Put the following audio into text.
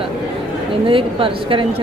ఎందుకు పరిష్కరించ.